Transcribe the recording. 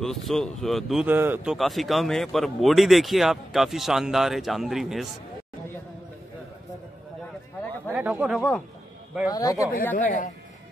दोस्तों दूध तो काफ़ी कम है पर बॉडी देखिए आप, काफ़ी शानदार है चांदरी भैंस। ठोको ठोको।